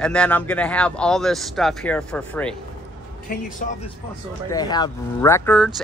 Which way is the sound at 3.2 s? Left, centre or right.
Left.